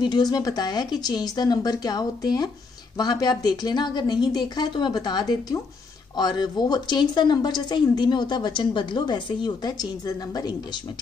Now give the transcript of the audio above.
Videos में बताया है कि change the number क्या होते हैं, वहां पे आप देख लेना, अगर नहीं देखा है तो मैं बता देती हूँ। और वो change the number जैसे हिंदी में होता है वचन बदलो, वैसे ही होता है change the number English में।